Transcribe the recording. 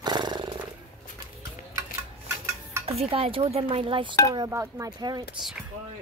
Because you guys told them my life story about my parents.